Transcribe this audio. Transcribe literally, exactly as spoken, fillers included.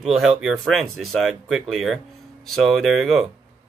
It will help your friends decide quickly. So there you go.